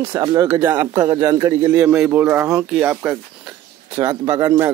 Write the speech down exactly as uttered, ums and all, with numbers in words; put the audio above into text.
आप लोगों का जा, आपका जानकारी के लिए मैं बोल रहा हूँ कि आपका छत बागान में।